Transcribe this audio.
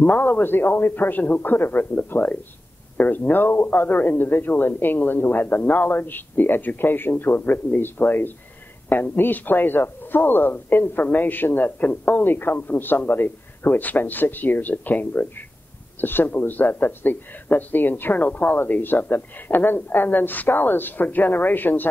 Marlowe was the only person who could have written the plays. There is no other individual in England who had the knowledge, the education to have written these plays. And these plays are full of information that can only come from somebody who had spent 6 years at Cambridge. It's as simple as that. That's the internal qualities of them. And then scholars for generations